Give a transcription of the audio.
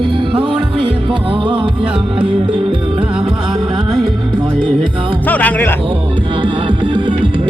เขานั้นมีฟอร์มใหญ่ เดิมหน้าบ้านไหนปล่อยให้เงา เศร้าดังเลยล่ะ